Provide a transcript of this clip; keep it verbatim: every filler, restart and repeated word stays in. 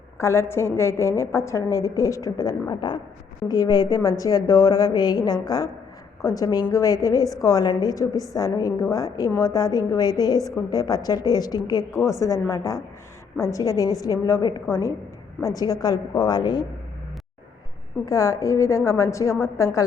Colour change అయితేనే పచ్చడి అనేది టేస్ట్ ఉంటుంది అనమాట. ఇంక ఇవైతే మంచిగా దోరగా వేగినాక కొంచెం ఇంగువ అయితే వేసుకోవాలండి. చూపిస్తాను ఇంగువ. ఈ మోతాదు ఇంగువ అయితే వేసుకుంటే పచ్చడి టేస్ట్ ఇంకా ఎక్కువ వస్తుంది అనమాట. మంచిగా దీన్ని స్లిమ్లో పెట్టుకొని మంచిగా కలుపుకోవాలి. ఇంకా ఈ విధంగా మంచిగా మొత్తం కల్.